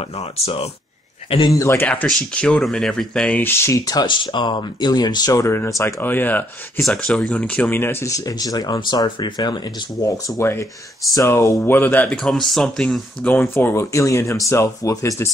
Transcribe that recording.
Whatnot. So, and then like after she killed him and everything, she touched Ilian's shoulder, and it's like, oh yeah. He's like, so are you going to kill me next? And she's like, I'm sorry for your family, and just walks away. So whether that becomes something going forward with Ilian himself, with his